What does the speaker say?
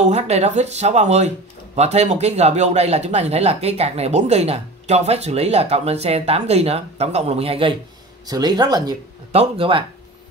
HD Graphics 630 và thêm một cái GPU đây là chúng ta nhìn thấy là cái card này 4 GB nè, cho phép xử lý là cộng lên xe 8 GB nữa, tổng cộng là 12 GB. Xử lý rất là nhiệt tốt các bạn.